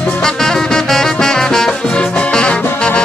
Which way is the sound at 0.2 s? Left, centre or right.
Centre.